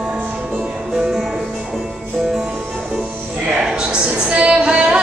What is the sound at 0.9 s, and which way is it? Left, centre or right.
Music, centre.